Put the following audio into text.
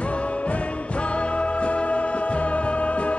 Growing tall.